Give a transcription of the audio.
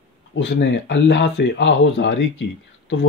उसने अल्लाह से आहोज़ारी की तो वो।